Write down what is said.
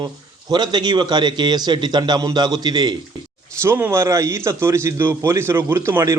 ಹೊರತೆಗೆಯುವ ಕಾರ್ಯಕ್ಕೆ ಎಸ್ಐಟಿ ತಂಡ ಮುಂದಾಗುತ್ತಿದೆ. ಸೋಮವಾರ ಈತ ತೋರಿಸಿದ್ದು ಪೊಲೀಸರು ಗುರುತು ಮಾಡಿರುವ.